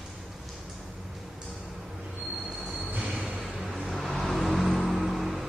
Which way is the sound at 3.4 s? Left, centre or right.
Centre.